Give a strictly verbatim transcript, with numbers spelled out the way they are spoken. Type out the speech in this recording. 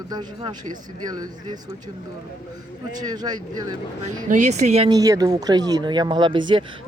Даже наши, если делают здесь, очень дорого. Лучше езжай, делай в Украине. Но если я не еду в Украину, я могла бы здесь.